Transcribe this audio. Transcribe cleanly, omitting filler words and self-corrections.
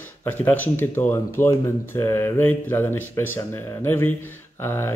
Θα κοιτάξουν και το employment rate, δηλαδή αν έχει πέσει, αν ανέβει.